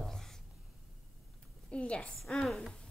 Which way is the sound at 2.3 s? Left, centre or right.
Centre.